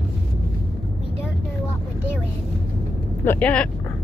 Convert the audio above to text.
We don't know what we're doing. Not yet.